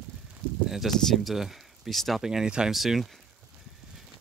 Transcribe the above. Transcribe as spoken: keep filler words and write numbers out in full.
And it doesn't seem to be stopping anytime soon.